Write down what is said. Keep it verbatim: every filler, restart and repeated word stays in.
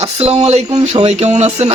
আসসালামু আলাইকুম, সবাই কেমন আছেন?